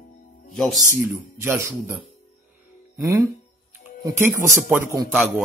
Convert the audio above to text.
De auxílio, de ajuda? Com quem que você pode contar agora?